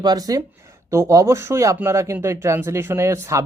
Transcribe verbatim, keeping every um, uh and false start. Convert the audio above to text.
পারছি। তো অবশ্যই আপনারা কিন্তু এই ট্রান্সলেশনে।